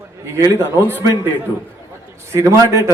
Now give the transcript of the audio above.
ಈಗ ಹೇಳಿದ announcement date, cinema date.